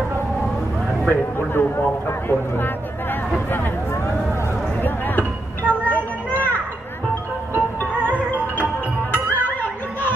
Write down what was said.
หันไปเห็นคนดูมองทับคนเลย ทำอะไรกันน่ะ ไม่เคยเห็นลิเก